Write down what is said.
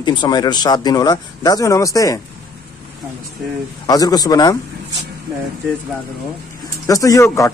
अन्तिम समय हेरेर साथ दिनुहोला। दाजु नमस्ते। नमस्ते। हजुरको शुभ नाम? तेज बहादुर हो। जस्तो यो।